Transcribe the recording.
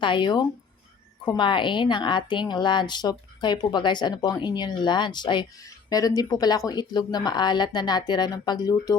Tayong kumain ng ating lunch. So, kayo po ba guys, ano po ang inyong lunch? Ay, meron din po pala akong itlog na maalat na natira ng pagluto.